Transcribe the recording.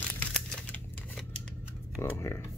Well, here.